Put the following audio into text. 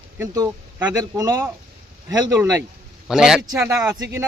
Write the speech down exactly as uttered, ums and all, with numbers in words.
কিন্তু তাদের কোনো হেলদোল নাই। মানে এক- সদিচ্ছা না আছে কিনা।